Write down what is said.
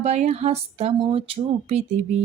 అభయహస్తము చూపితివి.